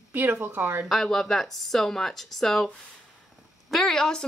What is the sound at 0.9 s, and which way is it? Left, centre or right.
Speech, centre.